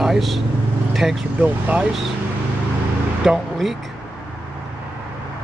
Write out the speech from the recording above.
Nice. Tanks are built nice. Don't leak.